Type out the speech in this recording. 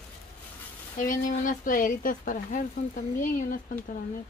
Ahí vienen unas playeritas para Gerson también y unas pantalonetas.